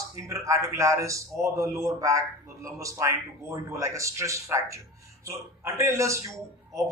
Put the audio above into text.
Interarticularis or the lower back, the lumbar spine, to go into like a stress fracture. So until unless you